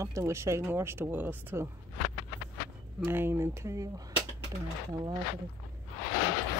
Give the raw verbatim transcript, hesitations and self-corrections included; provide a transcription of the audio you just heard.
Something with Shea Moisture was too. Mane and tail. Dark and lovely. Okay.